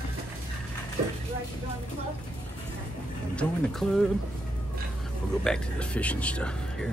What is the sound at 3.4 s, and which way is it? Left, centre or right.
Speech, centre.